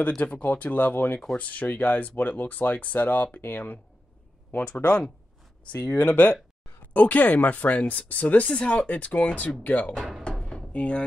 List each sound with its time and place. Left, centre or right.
0.2 s speech: left
1.3 s speech: left
4.6 s speech: left
5.8 s speech: left
8.5 s speech: left
10.2 s a sound: centre
10.7 s speech: left